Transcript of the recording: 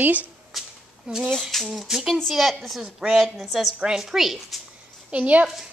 These. You can see that this is red and it says Grand Prix. And yep,